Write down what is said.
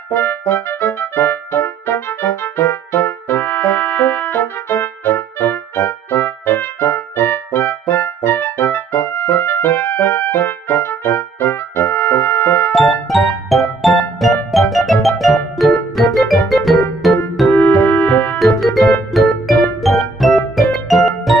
(no speech)